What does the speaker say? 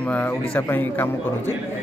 ଓଡ଼ିଶା ପାଇଁ କାମ କରୁଛି।